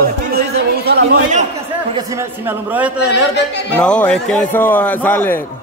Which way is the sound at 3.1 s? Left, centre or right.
Left.